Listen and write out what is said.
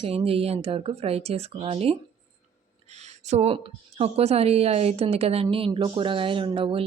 Change అయ్యేంత వరకు fry చేసుకోవాలి. సో ఒక్కోసారి అవుతుంది కదండి, ఇంట్లో కూరగాయలు ఉండవు.